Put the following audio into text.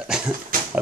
I